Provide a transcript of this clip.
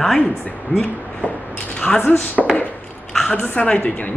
ないんですね。外して外さないといけない。